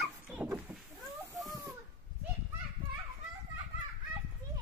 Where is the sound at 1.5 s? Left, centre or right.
Right.